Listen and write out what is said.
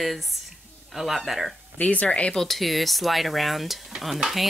Is a lot better. These are able to slide around on the pan.